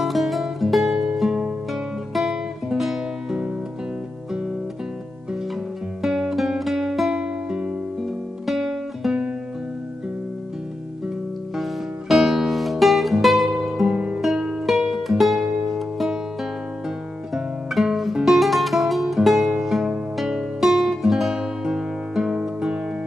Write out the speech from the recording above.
(no speech)